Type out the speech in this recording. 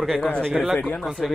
Porque conseguir